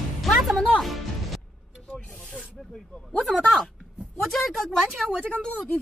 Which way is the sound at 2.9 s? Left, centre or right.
Left.